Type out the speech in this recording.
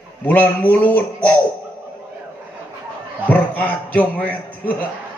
Bulan Mulud, oh, berkat jomet.